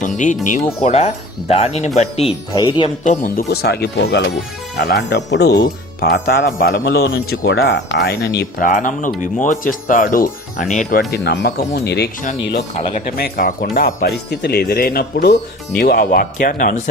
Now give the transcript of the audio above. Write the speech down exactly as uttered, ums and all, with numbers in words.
నీవు కూడా దానిని బట్టి ధైర్యంతో ముందుకు సాగిపోగలవు. అలాంటప్పుడు పాతాళ బలములో నుంచి కూడా ఆయన నీ ప్రాణమును విమోచిస్తాడు అనేటువంటి నమ్మకము, నిరీక్షణ నీలో కలగటమే కాకుండా, ఆ పరిస్థితులు ఎదురైనప్పుడు నీవు ఆ వాక్యాన్ని అనుసరి.